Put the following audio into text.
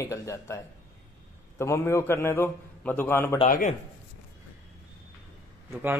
निकल जाता है। तो मम्मी को करने दो, मैं दुकान बढ़ा के दुकान।